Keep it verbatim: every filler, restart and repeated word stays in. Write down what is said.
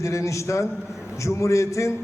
Direnişten, Cumhuriyet'in.